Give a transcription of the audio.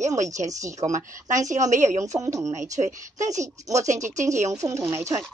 因為我以前試過嘛，但是我沒有用風筒來吹，但是我現在真係用風筒來吹。